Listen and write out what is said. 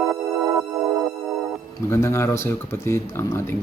Magandang araw sa iyo, kapatid. Ang ating